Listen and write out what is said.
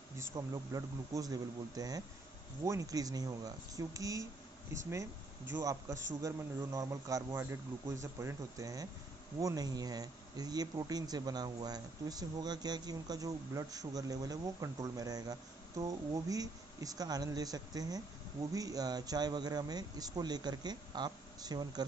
जिसको हम लोग blood glucose level बोलते हैं, वो इंक्रीज़ नहीं होगा, क्योंकि इसमें जो आपका शुगर में जो normal carbohydrate glucose सब प्रेजेंट होते हैं वो नहीं है, ये प्रोटीन से बना हुआ है। तो इससे होगा क्या कि उनका जो blood sugar level है वो कंट्रोल में रहेगा। तो वो भी इसका आनंद ले सकते हैं, वो भी चाय वगैरह में इसको लेकर के आप सेवन कर।